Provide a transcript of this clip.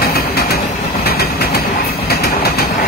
(no speech)